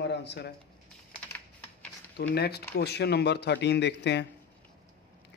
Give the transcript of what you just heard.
हमारा आंसर है। तो next question number 13 देखते हैं।